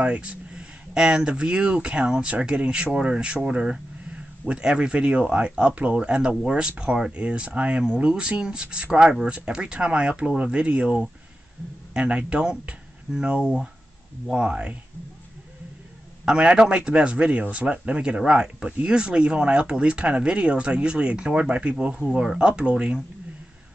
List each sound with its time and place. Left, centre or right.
0.0 s speech: centre
16.3 s speech: centre